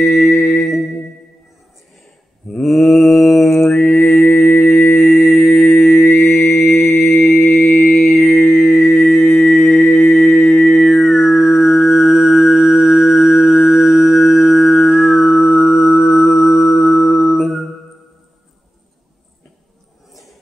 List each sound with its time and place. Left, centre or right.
0.4 s music: centre
2.6 s mantra: centre
4.6 s mantra: left
5.4 s music: centre
6.3 s mantra: centre
9.4 s music: centre
12.9 s mantra: centre
14.2 s music: centre